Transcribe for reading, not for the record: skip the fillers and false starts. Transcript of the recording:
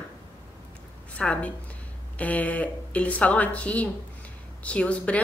Sabe? Eles falam aqui que os